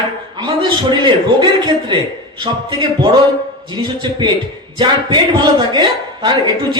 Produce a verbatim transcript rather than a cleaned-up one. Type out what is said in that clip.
আমাদের শরীরে রোগের ক্ষেত্রে সব থেকে বড় জিনিস হচ্ছে পেট। যার পেট ভালো থাকে তার এ টু।